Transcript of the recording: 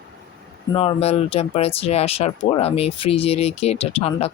Normal টেম্পারেচারে আসার পর আমি ফ্রিজে রেখে এটা ঠান্ডা।